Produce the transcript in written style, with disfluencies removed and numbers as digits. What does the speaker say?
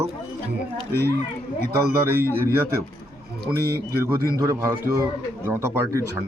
এই গীতালদার এই এরিয়াতেও উনি দীর্ঘদিন ধরে ভারতীয় জনতা পার্টির ঝান্ডা।